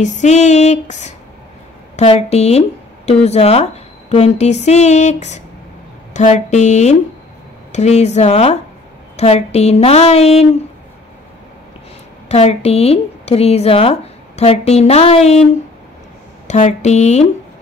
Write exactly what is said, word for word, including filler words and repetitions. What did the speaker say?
Six, thirteen two za twenty-six, thirteen three za thirty-nine, thirteen three za thirty-nine, thirteen.